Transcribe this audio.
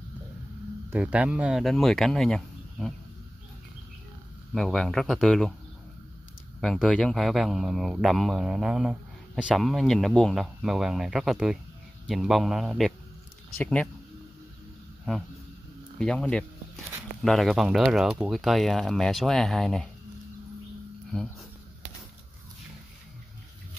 Từ 8 đến 10 cánh thôi nha. Màu vàng rất là tươi luôn. Vàng tươi chứ không phải vàng mà màu đậm mà nó sẫm, nó nhìn nó buồn đâu. Màu vàng này rất là tươi, nhìn bông nó đẹp, sắc nét. Cái giống nó đẹp. Đây là cái phần đỡ rỡ của cái cây mẹ số A2 này.